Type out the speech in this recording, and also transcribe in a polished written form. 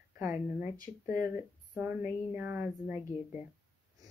Karnına çıktı, sonra yine ağzına girdi.